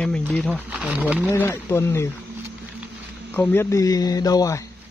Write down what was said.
Em mình đi thôi. Còn Huấn với lại Tuân thì không biết đi đâu rồi.